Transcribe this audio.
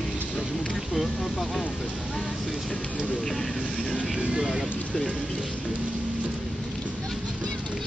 Je m'occupe un par un en fait. Hein. C'est la piste elle est tombée ici.